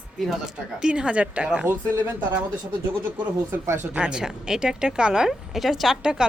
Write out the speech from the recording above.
3000 টাকা। 3000 টাকা। যারা হোলসেল নেবেন তারা আমাদের সাথে যোগাযোগ করে হোলসেল প্রাইসের জন্য। আচ্ছা, এটা একটা কালার, এটার চারটা।